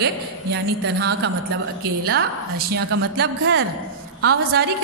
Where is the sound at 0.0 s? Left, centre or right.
Right.